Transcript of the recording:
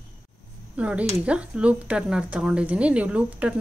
ನೋಡಿ, ಈಗ loop turner ತೊಗೊಂಡಿದ್ದೀನಿ. ನೀವು ಲೂಪ್ ಟರ್ನರ್.